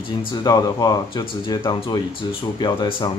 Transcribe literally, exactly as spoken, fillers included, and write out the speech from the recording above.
已经知道的话，就直接当做已知数标在上。